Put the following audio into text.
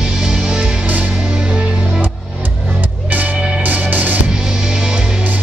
(no speech)